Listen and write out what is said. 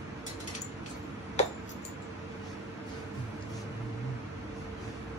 (no speech)